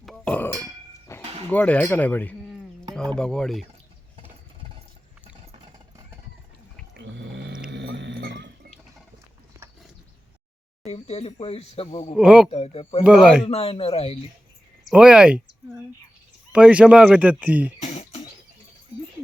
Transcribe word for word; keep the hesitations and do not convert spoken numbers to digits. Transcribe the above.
गोड आहे का नाही बडी? हा बा, गोड आहे. त्याने पैसे बघू हो, बघ आहे. पण लाज नाही ना राहिली. होय आई, पैसे मागत आहेत ती.